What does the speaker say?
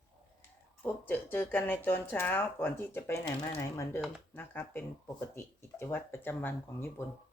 พบเจอกันในตอนเช้าก่อนที่จะไปไหนมาไหนเหมือนเดิมนะคะ เป็นปกติกิจวัตรประจำวันของญี่ปุ่น